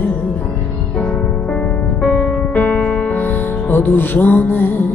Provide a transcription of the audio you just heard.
Odurzone.